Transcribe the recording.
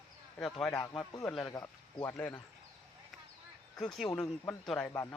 เขาเจ้าถอยดากมาปื้ดเลย แล้วก็กวาดเลยนะ คือคิวหนึ่งมันเท่าใดบ้านเฮา